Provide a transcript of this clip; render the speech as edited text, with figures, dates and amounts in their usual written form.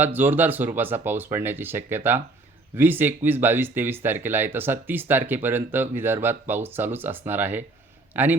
जोरदार स्वरूपाचा पाऊस पडण्याची शक्यता 20, 21, 22, 23 तारखेला आहे. तसा 30 तारखेपर्यंत विदर्भात पाऊस चालूच असणार आहे. आणि